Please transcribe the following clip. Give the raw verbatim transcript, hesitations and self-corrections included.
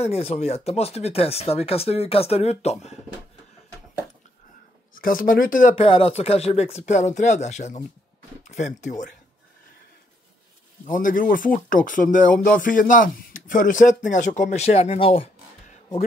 Ingen som vet. Det måste vi testa. Vi kastar, vi kastar ut dem. Så kastar man ut det där pärat så kanske det växer päronträd där sen om femtio år. Om det gror fort också, om det, om det har fina förutsättningar så kommer kärnorna att, att